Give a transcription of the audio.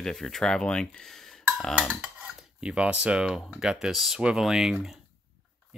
If you're traveling. You've also got this swiveling.